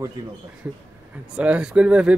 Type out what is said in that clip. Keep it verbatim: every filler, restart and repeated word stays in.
fourteen August. Saka twenty-five.